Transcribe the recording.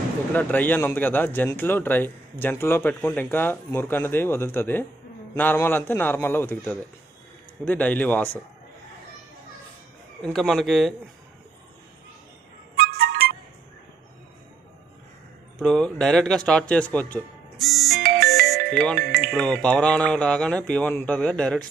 ఇక్కడ డ్రై అని ఉంది కదా, జెంట్లు డ్రై, జెంట్లో పెట్టుకుంటే ఇంకా మురికి అనేది వదులుతుంది, నార్మల్ అంతే నార్మల్లో ఉతుకుతుంది. ఇది డైలీ వాష్. ఇంకా మనకి ఇప్పుడు డైరెక్ట్గా స్టార్ట్ చేసుకోవచ్చు. P1 ఇప్పుడు పవర్ ఆన్ రాగానే P1 ఉంటుంది కదా, డైరెక్ట్.